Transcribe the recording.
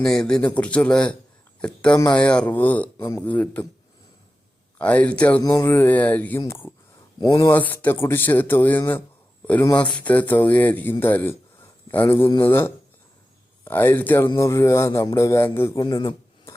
ഇതിനെക്കുറിച്ചുള്ള വ്യക്തമായ അറിവ് നമുക്ക് കിട്ടും. 1600 രൂപയായിരിക്കും. 3 മാസത്തെ കുടിശ്ശിക തുകയിൽ നിന്ന് ഒരു മാസത്തെ തുകയായിരിക്കും നൽകുന്നത്. 1600 രൂപ നമ്മുടെ ബാങ്ക് അക്കൗണ്ടിലും.